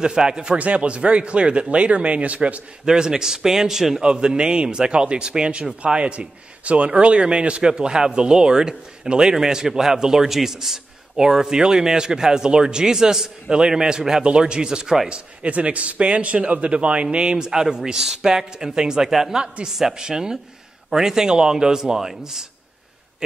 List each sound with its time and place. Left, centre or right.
0.0 s speech: right
0.6 s speech: right
2.8 s a man's voice: centre
4.0 s a man's voice: centre